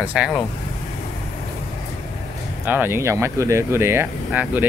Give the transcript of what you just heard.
Là sáng luôn. Đó là những dòng máy cưa đĩa, cưa đĩa.